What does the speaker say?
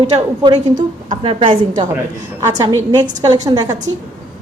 ওইটার উপরে কিন্তু আপনার প্রাইজিংটা হবে। Pricing-টা। আচ্ছা, আমি নেক্সট কালেকশন দেখাচ্ছি।